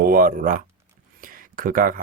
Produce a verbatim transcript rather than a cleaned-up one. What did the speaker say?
여호와로라. 그가.